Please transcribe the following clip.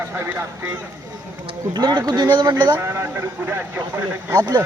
कुठलं रेडकू देण्याचं म्हटलं का आतलं?